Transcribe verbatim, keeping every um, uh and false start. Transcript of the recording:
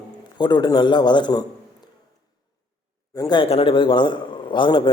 போட்டு விட்டு நல்லா வதக்கணும். வெங்காயம் கண்ணாடி பதத்துக்கு வத வதங்கின.